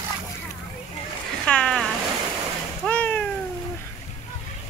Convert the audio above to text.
ค่ะ ว้าว